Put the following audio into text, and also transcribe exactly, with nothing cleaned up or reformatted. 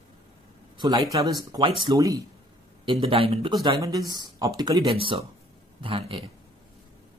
So light travels quite slowly in the diamond because diamond is optically denser than air.